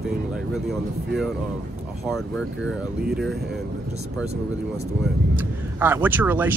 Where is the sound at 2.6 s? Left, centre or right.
Right.